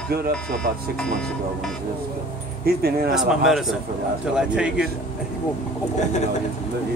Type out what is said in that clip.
Good up to about 6 months ago when he's been in and out of That's my the hospital medicine. for the last couple Until I take years. it, he won't go. You know,